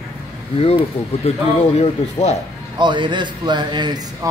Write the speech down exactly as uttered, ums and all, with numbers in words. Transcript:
Beautiful, but did you know the Earth is flat? Oh, it is flat, and it's.